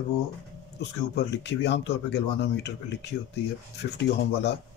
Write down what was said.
वो उसके ऊपर लिखी हुई, आमतौर पे गैल्वानोमीटर पे लिखी होती है 50 ओम वाला।